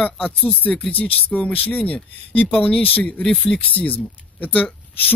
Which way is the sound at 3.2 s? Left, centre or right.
Left.